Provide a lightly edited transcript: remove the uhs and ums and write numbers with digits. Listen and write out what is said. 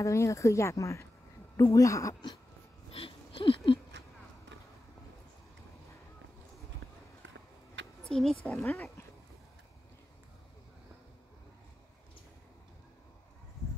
ตรงนี้ก็คืออยากมา ดูกุหลาบ สีนี้สวยมาก